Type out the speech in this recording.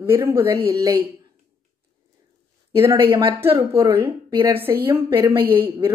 விரும்புதல் இல்லை. இதனுடைய மற்றொரு பொருள், பிறர் செய்யும் பெருமையை.